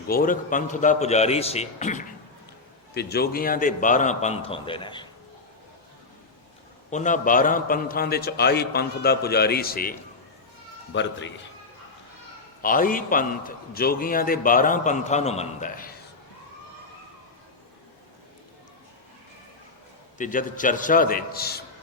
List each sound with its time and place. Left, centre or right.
0.1 s a man's voice: centre
6.9 s a man's voice: centre
10.9 s a man's voice: left
12.6 s a man's voice: centre
20.1 s a man's voice: centre